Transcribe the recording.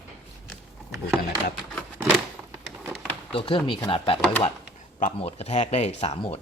มาดูกันนะครับ ตัวเครื่องมีขนาด 800 วัตต์ ปรับโหมดกระแทกได้ 3 โหมด